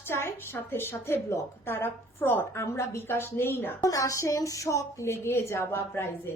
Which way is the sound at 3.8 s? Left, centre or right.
Left.